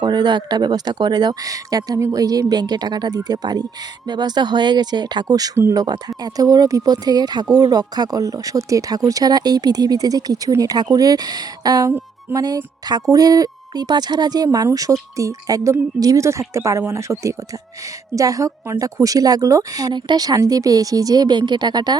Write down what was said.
করে দাও, একটা ব্যবস্থা করে দাও, যাতে আমি ওই যে ব্যাংকে টাকাটা দিতে পারি। ব্যবস্থা হয়ে গেছে, ঠাকুর শুনলো কথা। এত বড় বিপদ থেকে ঠাকুর রক্ষা করলো। সত্যি ঠাকুর ছাড়া এই পৃথিবীতে যে কিছু নেই। ঠাকুরের মানে ঠাকুরের কৃপা ছাড়া যে মানুষ সত্যি একদম জীবিত থাকতে পারবো না, সত্যি কথা। যাই হোক, মনটা খুশি লাগলো, অনেকটা শান্তি পেয়েছি যে ব্যাংকে টাকাটা।